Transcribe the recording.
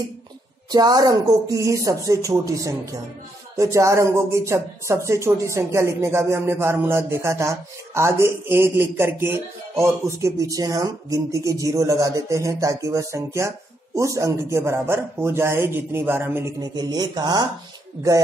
चार अंकों की ही सबसे छोटी संख्या, तो चार अंकों की सबसे छोटी संख्या लिखने का भी हमने फार्मूला देखा था। आगे एक लिख करके और उसके पीछे हम गिनती के जीरो लगा देते हैं ताकि वह संख्या उस अंक के बराबर हो जाए जितनी बार हमें लिखने के लिए कहा गया।